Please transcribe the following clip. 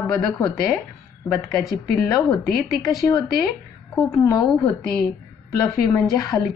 बदक होते, बदकाची पिल्लं होती, ती कशी होती? खूप मऊ होती. फ्लफी म्हणजे हलकी.